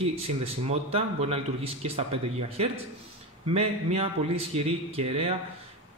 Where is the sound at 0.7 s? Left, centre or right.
Centre.